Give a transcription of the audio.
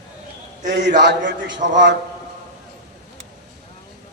এই রাজনৈতিক সভার।